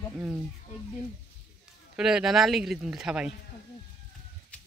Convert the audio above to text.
एक दिन। थुदो दाना लिंग्रि दिंग्रि थाबाय।